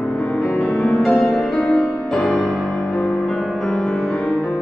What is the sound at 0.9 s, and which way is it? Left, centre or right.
Music, centre.